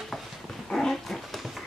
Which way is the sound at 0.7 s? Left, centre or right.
Centre.